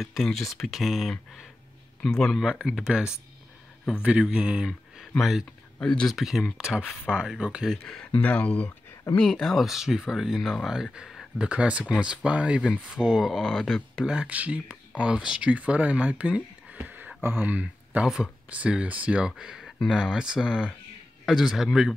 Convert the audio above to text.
Thing just became one of the best video game. It just became top 5, okay? Now look, I mean, I love Street Fighter, you know, the classic ones 5 and 4 are the black sheep of Street Fighter, in my opinion. The Alpha series, yo. Now, I just had to make a